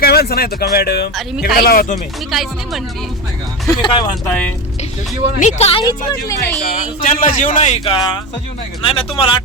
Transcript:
काय माणसं नाही का मॅडम? अरे मी इकडे लावा तुम्ही. मी काहीच नाही म्हणली. तुम्ही काय म्हणताय? मी काहीच म्हटले नाही. त्यांना जीव नाही का? सजीव नाही का? नाही ना तुम्हाला.